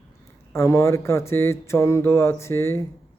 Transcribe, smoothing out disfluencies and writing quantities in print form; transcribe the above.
আমার কাছে ছন্দ আছে।